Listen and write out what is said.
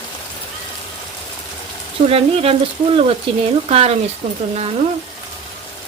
చూడండి, 2 స్పూన్లు వచ్చి నేను కారం వేసుకుంటున్నాను.